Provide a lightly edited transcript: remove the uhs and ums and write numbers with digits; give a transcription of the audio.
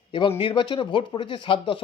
এবং নির্বাচনে ভোট পড়েছে 7.